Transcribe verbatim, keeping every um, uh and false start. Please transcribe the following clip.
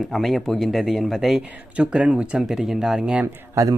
அமையப் போகின்றது என்பதை சுக்கிரன் உச்சம் பெறுகின்றாருங்க. அது.